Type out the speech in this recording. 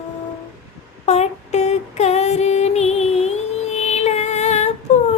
பட்டு கருநீல.